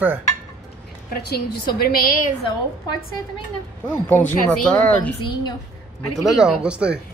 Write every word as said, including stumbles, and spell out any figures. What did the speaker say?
Pratinho de sobremesa, ou pode ser também, né? É, um pãozinho na tarde. Um pãozinho. Muito legal, lindo. Gostei.